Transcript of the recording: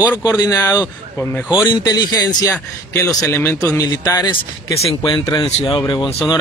Coordinado, con mejor inteligencia que los elementos militares que se encuentran en Ciudad Obregón, Sonora.